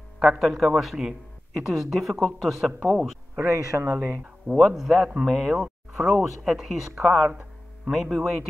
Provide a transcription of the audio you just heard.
Как только вошли. It is difficult to suppose rationally what that male froze at his cart, maybe waiting.